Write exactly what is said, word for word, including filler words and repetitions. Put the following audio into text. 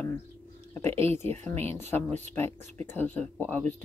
Um, a bit easier for me in some respects because of what I was doing.